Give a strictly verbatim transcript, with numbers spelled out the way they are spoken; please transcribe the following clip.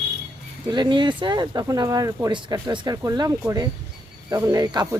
তুলে নিয়ে এসে তখন আবার পরিষ্কার টরিষ্কার করলাম, করে তখন এই কাপড়।